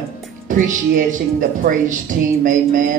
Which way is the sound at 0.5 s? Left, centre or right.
Right.